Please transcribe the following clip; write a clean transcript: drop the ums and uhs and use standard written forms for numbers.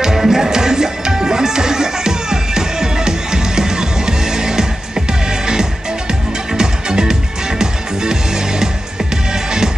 내 태양 왕세요.